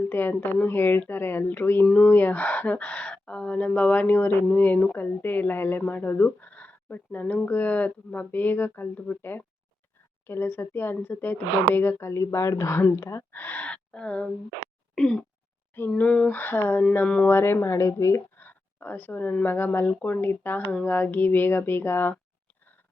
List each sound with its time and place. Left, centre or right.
0.1 s speech: left
13.3 s speech: left
14.9 s a sound: centre
16.0 s speech: left
18.3 s speech: left